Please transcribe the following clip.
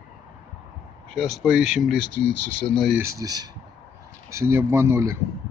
Сейчас поищем лиственницу, если она есть здесь. Если не обманули.